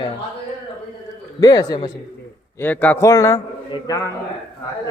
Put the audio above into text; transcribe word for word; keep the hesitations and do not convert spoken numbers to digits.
બે છે મશીન, એક આ ખોળના. એક દાણાનું.